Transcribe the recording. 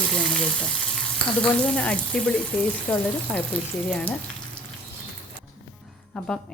കേട്ടോ. അതുപോലെ തന്നെ അടിപൊളി ടേസ്റ്റുള്ളൊരു പഴപ്പുളിശ്ശേരിയാണ്. അപ്പം